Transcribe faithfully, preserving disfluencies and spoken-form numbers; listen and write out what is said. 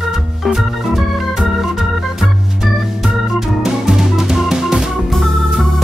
(no speech)